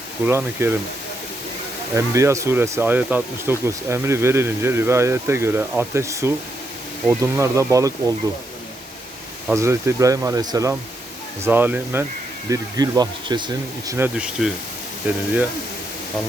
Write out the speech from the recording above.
Kur'an-ı Kerim Enbiya suresi ayet 69 emri verilince rivayete göre ateş su, odunlar da balık oldu. Hazreti İbrahim Aleyhisselam zalimen bir gül bahçesinin içine düştü deniliyor.